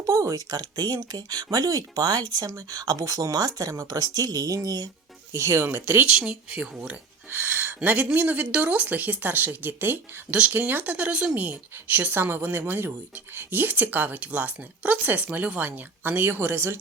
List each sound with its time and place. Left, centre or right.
0.0 s speech: right
5.4 s speech: right
6.1 s speech: centre
7.3 s a sound: right
7.9 s speech: right